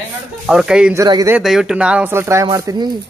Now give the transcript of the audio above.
ಅವ್ರ ಕೈ ಇಂಜರ್ ಆಗಿದೆ. ದಯವಿಟ್ಟು ನಾನು ಒಂದ್ಸಲ ಟ್ರೈ ಮಾಡ್ತೀನಿ.